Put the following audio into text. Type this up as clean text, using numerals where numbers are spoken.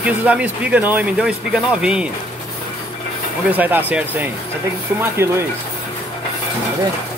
Quis usar minha espiga não, hein? Me deu uma espiga novinha. Vamos ver se vai dar certo, hein? Você tem que filmar aqui, Luiz. Cadê?